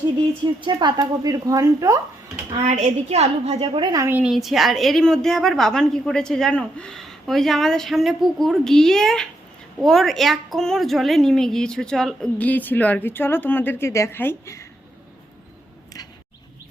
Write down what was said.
দিয়েছি হচ্ছে পাতাকপির ঘন্ট, আর এদিকে আলু ভাজা করে নামিয়ে নিয়েছি। আর এরই মধ্যে আবার বাবান কি করেছে জানো, ওই যে আমাদের সামনে পুকুর, গিয়ে ওর এক কোমর জলে নেমে গিয়েছিল আর কি। চলো তোমাদেরকে দেখাই।